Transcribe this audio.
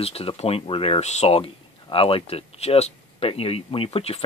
To the point where they're soggy. I like to just, you know, when you put your